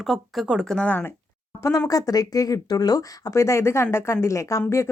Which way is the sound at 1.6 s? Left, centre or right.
Left.